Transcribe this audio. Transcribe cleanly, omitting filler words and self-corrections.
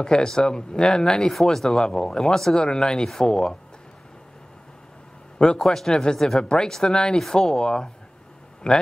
Okay, so yeah, 94 is the level. It wants to go to 94. Real question, if it breaks the 94, then